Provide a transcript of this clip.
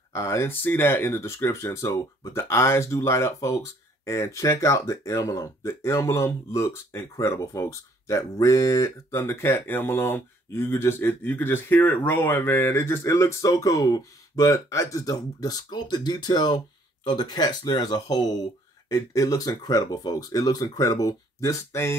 I didn't see that in the description. So, but the eyes do light up, folks. And check out the emblem. The emblem looks incredible, folks. That red Thundercat emblem, you could just hear it roaring, man. It looks so cool. But I just, the sculpted detail of the Catslayer as a whole, it looks incredible, folks. It looks incredible. This thing.